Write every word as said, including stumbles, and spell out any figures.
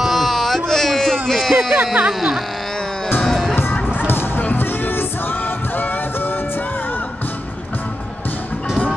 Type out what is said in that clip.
Give it up one time.